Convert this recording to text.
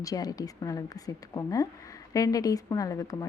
இஞ்சி அரை டீஸ்பூன் அளவுக்கு சேர்த்துக்கோங்க. 2 டீஸ்பூன் அளவுக்கு.